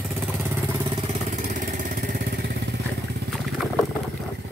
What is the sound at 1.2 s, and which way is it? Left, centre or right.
Vehicle, right.